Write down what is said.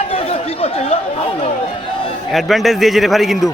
Advantage দিয়েছে referee কিন্তু।